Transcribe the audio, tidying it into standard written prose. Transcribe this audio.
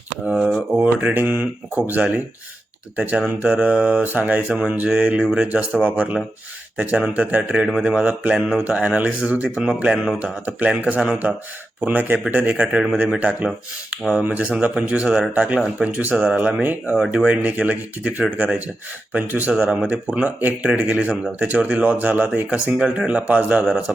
Over trading खूप झाली. तर त्याच्यानंतर सांगायचं म्हणजे लिव्हरेज जास्त वापरलं. त्याच्यानंतर त्या ट्रेडमध्ये माझा प्लॅन नव्हता, ॲनालिसिस होती पण मग प्लॅन नव्हता. आता प्लॅन कसा नव्हता, पूर्ण कॅपिटल एका ट्रेडमध्ये मी टाकलं. म्हणजे समजा 25,000 टाकलं आणि 25,000ला मी डिवाईड नाही केलं की किती ट्रेड करायचे. 25,000मध्ये पूर्ण एक ट्रेड केली समजा, त्याच्यावरती लॉस झाला तर एका सिंगल ट्रेडला 5-10 हजाराचा.